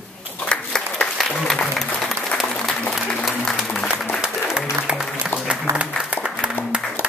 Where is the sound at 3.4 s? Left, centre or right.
Centre.